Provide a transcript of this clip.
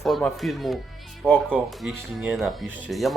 Forma filmu spoko, jeśli nie, napiszcie. Ja